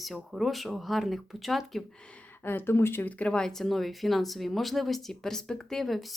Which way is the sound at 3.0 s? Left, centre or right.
Left.